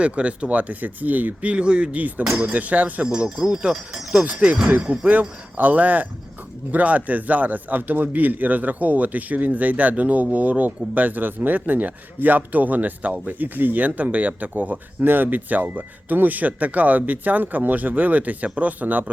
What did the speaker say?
Користуватися цією пільгою, дійсно було дешевше, було круто. Хто встиг, той купив, але брати зараз автомобіль і розраховувати, що він зайде до нового року без розмитнення, я б того не став би. І клієнтам би я б такого не обіцяв би. Тому що така обіцянка може вилитися просто-напросто.